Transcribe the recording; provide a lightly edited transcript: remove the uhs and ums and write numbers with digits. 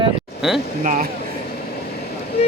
হ্যাঁ। না।